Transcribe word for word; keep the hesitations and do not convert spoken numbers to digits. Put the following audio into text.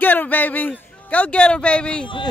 Get 'em, baby. Go get 'em, baby.